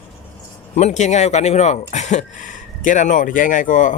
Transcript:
มันเขียนง่ายกว่ากันนี่พี่น้อง แกะด้านนอกที่แกะง่ายกว่า